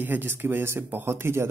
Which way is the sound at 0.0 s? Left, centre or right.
Right.